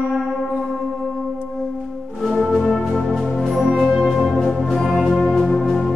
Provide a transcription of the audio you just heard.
(no speech)